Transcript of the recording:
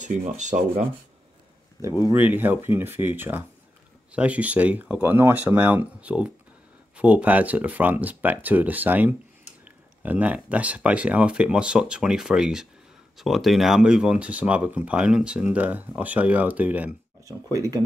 Too much solder. That will really help you in the future. So as you see, I've got a nice amount, sort of 4 pads at the front, the back two are the same, and that's basically how I fit my SOT23s. So what I do now, I move on to some other components, and I'll show you how I do them. So I'm quickly going